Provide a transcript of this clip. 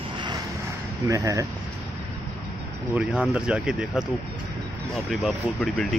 में है। और यहाँ अंदर जाके देखा तो बाप रे बाप, बहुत बड़ी बिल्डिंग।